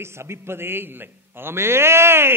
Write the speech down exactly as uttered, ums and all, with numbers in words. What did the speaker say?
சபிப்பதே இல்லை. ஆமென்.